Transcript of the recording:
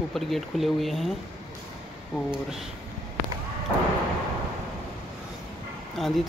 ऊपर गेट खुले हुए हैं और आंधी।